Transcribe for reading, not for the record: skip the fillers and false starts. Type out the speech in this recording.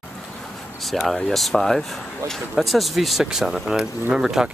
Siata ES5. That says V6 on it, and I remember talking